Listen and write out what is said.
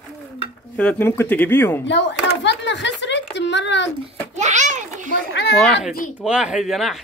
كده اتنين ممكن تجيبيهم. لو فاطمة خسرت المرة يا عادي. بس أنا هلعب واحد دي. واحد يا نحس.